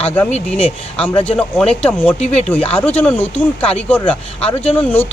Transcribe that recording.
আগামী দিনে আমরা যেন অনেকটা মোটিভেট হই, আরও যেন নতুন কারিগররা, আরও যেন নতুন।